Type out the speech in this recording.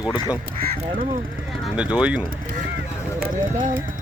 കൊടുക്കാം. നിന്നെ ചോദിക്കുന്നു.